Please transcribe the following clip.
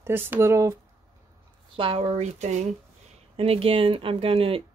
This little flowery thing. And again, I'm going to